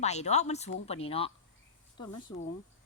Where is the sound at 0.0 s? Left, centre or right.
Centre.